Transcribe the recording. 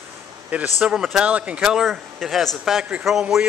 It is silver metallic in color. It has a factory chrome wheel.